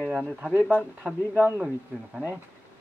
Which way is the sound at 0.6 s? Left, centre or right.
Centre.